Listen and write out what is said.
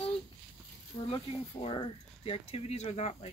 We're looking for the activities are that way.